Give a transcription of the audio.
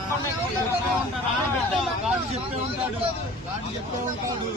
చెప్పే ఉంటాడు, చెప్పే ఉంటాడు.